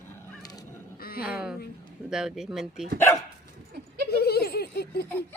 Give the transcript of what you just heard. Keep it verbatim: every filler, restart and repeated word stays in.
हा, जाऊ दे म्हणती.